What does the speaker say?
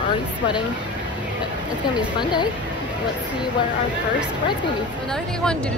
Already sweating, but it's going to be a fun day. Let's see where our first ride's going to be. So another thing I wanted to do